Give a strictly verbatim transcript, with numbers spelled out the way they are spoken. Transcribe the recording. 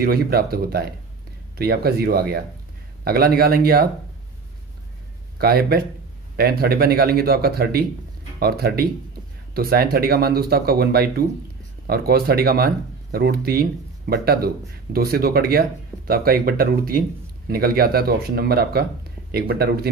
Zero ही प्राप्त होता है। तो ये आपका जीरो आ गया। अगला निकालेंगे आप काहे पे, टेन थर्टी पे निकालेंगे तो आपका थर्टी और थर्टी, तो साइन थर्टी का मान दोस्तों आपका one by two और कॉस थर्टी का मान रूट तीन बट्टा दो, दो से दो कट गया तो आपका एक बट्टा रूट तीन निकल के आता है। तो ऑप्शन नंबर आपका एक बट्टा रूट तीन।